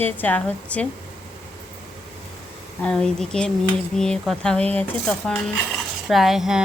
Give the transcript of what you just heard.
চা হচ্ছে। আর ওইদিকে মেয়ের বিয়ের কথা হয়ে গেছে তখন প্রায়। হ্যাঁ।